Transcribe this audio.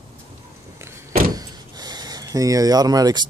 And yeah, the automatic